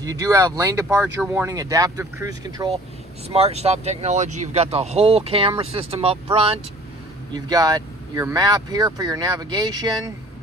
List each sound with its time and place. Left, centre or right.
0.0 s speech: centre